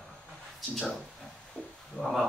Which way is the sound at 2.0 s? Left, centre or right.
Left.